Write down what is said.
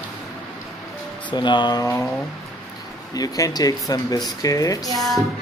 So now you can take some biscuits. Yeah.